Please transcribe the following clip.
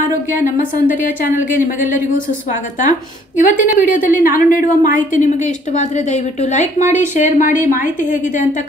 ಆರೋಗ್ಯ ನಮ್ಮ ಸೌಂದರ್ಯ ಚಾನೆಲ್ಗೆ ನಿಮಗೆಲ್ಲರಿಗೂ ಸುಸ್ವಾಗತ. ಇವತ್ತಿನ ವಿಡಿಯೋದಲ್ಲಿ ನಾನು ನೀಡುವ ಮಾಹಿತಿ ನಿಮಗೆ ಇಷ್ಟವಾದರೆ ದಯವಿಟ್ಟು ಲೈಕ್ ಮಾಡಿ, ಶೇರ್ ಮಾಡಿ, ಮಾಹಿತಿ ಹೇಗಿದೆ ಅಂತ.